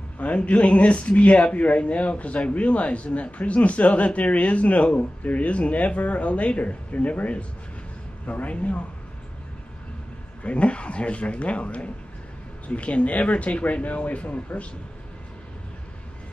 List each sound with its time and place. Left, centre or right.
0.2 s speech: left
10.4 s speech: left